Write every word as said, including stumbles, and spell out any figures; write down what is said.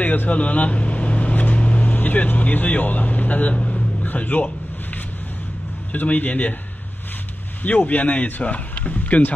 这个车轮呢，的确阻尼是有的，但是很弱，就这么一点点。右边那一侧更差。